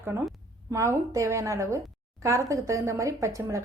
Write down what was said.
இருக்கணும். மாவும் தேவையான அளவு, காரத்துக்கு தகுந்த மாதிரி பச்சை மிளகாய்.